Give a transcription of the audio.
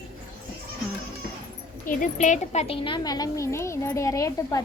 இது பிளேட்டு பார்த்தீங்கன்னா மெல மீன். இதோடைய ரேட்டு.